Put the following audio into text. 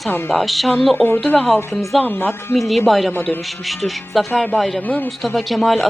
Nisan'da şanlı ordu ve halkımızı anmak milli bayrama dönüşmüştür. Zafer Bayramı Mustafa Kemal.